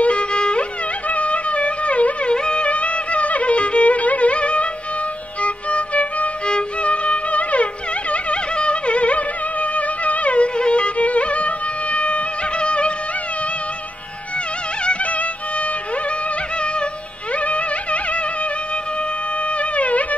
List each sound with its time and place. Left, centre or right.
0.0 s music: left
1.1 s a sound: left
2.3 s music: left
11.1 s music: left
17.5 s carnatic music: left
19.6 s music: left